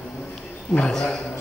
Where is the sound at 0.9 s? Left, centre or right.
Centre.